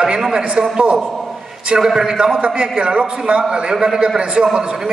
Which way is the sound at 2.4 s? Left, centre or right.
Right.